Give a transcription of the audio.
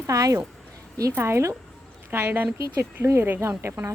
కాయవు. ఈ కాయలు కాయడానికి చెట్లు ఏరేగా ఉంటాయి.